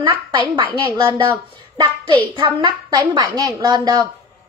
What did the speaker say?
Nách 87.000 lên đơn. Đặc trị thâm nách 87.000 lên đơn.